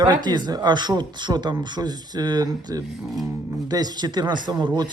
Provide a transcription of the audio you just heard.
Сепаратизм. А що там, щось десь в 14-му році.